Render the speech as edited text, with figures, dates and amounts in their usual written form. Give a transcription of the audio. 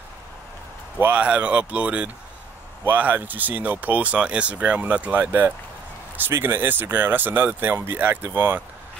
Why I haven't uploaded, why haven't you seen no posts on Instagram or nothing like that? Speaking of Instagram, that's another thing I'm gonna be active on.